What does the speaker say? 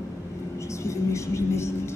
Je suis venue échanger ma vie contre